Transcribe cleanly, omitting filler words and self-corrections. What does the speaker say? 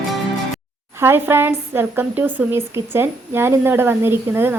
Hi friends, welcome to Sumi's kitchen. ഞാനിന്നിവിടെ വന്നിരിക്കുന്നത്